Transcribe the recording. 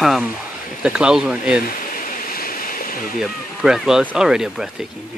If the clouds weren't in, it would be a breath. Well, it's already a breathtaking view.